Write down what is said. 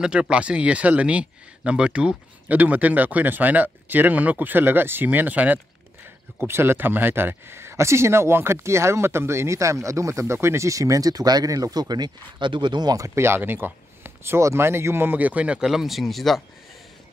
ꯅꯠꯇ꯭ꯔꯒ ꯄ꯭ꯂꯥꯁꯇꯤꯛ ꯌꯦꯠꯁꯜꯂꯅꯤ ꯅꯝꯕꯔ 2। ꯑꯗꯨ ꯃꯇꯨꯡꯗ ꯑꯩꯈꯣꯏꯅ ꯁꯨꯃꯥꯏꯅ ꯆꯦꯔꯪ ꯑꯃ ꯀꯨꯞꯁꯜꯂꯒ ꯁꯤꯃꯦꯟ ꯁꯨꯃꯥꯏꯅ ꯀꯨꯞꯁꯜꯂ ꯊꯝꯃꯦ ꯍꯥꯏꯇꯥꯔꯦ। ꯑꯁꯤꯁꯤꯅ ꯋꯥꯡꯈꯠꯀꯦ ꯍꯥꯏꯕ ꯃꯇꯝꯗ ꯑꯦꯅꯤ ꯇꯥꯏꯝ ꯑꯗꯨ ꯃꯇꯝꯗ ꯑꯩꯈꯣꯏꯅ ꯁꯤ ꯁꯤꯃꯦꯟꯁꯦ ꯊꯨꯒꯥꯏꯒꯅꯤ, ꯂꯧꯊꯣꯛꯈ꯭ꯔꯅꯤ, ꯑꯗꯨꯒ ꯑꯗꯨꯝ ꯋꯥꯡꯈꯠꯄ ꯌꯥꯒꯅꯤꯀꯣ। ꯁꯣ ꯑꯗꯨꯃꯥꯏꯅ ꯌꯨꯝ ꯑꯃꯒꯤ ꯑꯩꯈꯣꯏꯅ ꯀꯂꯝꯁꯤꯡꯁꯤꯗ।